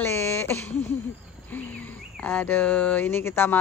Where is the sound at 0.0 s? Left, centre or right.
Centre.